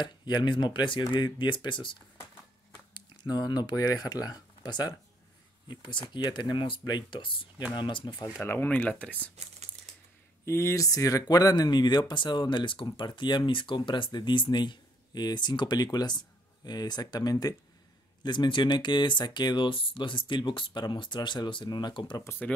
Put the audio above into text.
Y al mismo precio, 10 pesos. No podía dejarla pasar. Y pues aquí ya tenemos Blade 2. Ya nada más me falta la 1 y la 3. Y si recuerdan en mi video pasado donde les compartía mis compras de Disney, 5 películas exactamente, les mencioné que saqué dos steelbooks para mostrárselos en una compra posterior.